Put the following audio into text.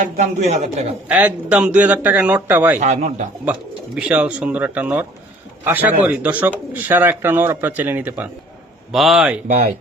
একদম 2000 টাকা। একদম 2000 টাকা নটটা ভাই। হ্যাঁ, নটটা। বাহ, বিশাল সুন্দর একটা নর। আশা করি দর্শক সেরা একটা নর আপনারা চেনে নিতে পারেন ভাই। ভাই।